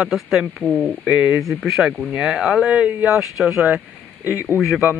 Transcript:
Dostępu z brzegu, nie? Ale ja szczerze używam.